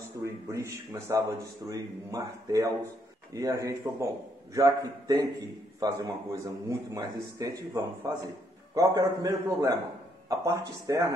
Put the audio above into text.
Destruir briche, começava a destruir martelos, e a gente falou, bom, já que tem que fazer uma coisa muito mais resistente, vamos fazer. Qual que era o primeiro problema? A parte externa.